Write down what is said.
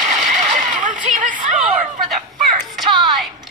The blue team has scored for the first time!